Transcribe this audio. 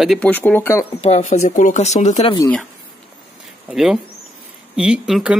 Para depois colocar, para fazer a colocação da travinha. Valeu? E encaminhar.